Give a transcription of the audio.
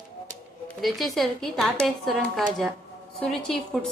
ఇది వచ్చేసరికి తాపేశ్వరం కాజా, సురుచి ఫుడ్స్.